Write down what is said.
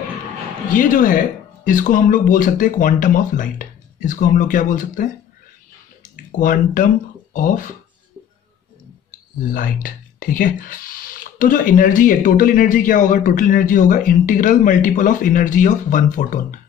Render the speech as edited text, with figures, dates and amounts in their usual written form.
ये जो है इसको हम लोग बोल सकते हैं quantum of light. इसको हम लोग क्या बोल सकते हैं? Quantum of light, ठीक है। तो जो एनर्जी है, टोटल एनर्जी क्या होगा? टोटल एनर्जी होगा integral multiple of energy of one photon.